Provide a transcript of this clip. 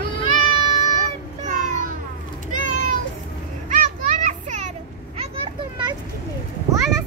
Ai, meu Deus! Agora, sério. Agora eu tô mais que medo. Olha.